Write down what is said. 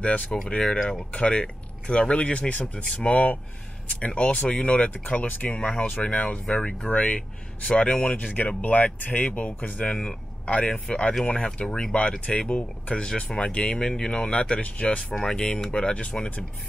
Desk over there that will cut it, because I really just need something small. And also, you know that the color scheme of my house right now is very gray, so I didn't want to just get a black table, because then I didn't want to have to rebuy the table, because it's just for my gaming, you know. Not that it's just for my gaming, but I just wanted to